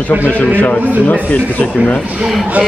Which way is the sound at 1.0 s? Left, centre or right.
Left.